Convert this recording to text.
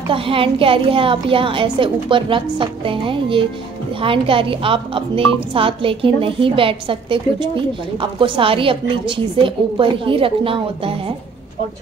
का hand carry है, आप यहाँ ऐसे ऊपर रख सकते हैं। ये हैंड कैरी आप अपने साथ लेके नहीं बैठ सकते कुछ भी, आपको सारी अपनी चीज़ें ऊपर ही रखना होता है।